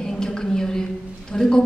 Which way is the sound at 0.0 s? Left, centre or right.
Centre.